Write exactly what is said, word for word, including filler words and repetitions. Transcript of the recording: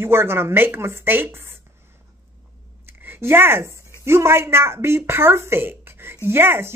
You are gonna make mistakes. Yes, you might not be perfect. Yes.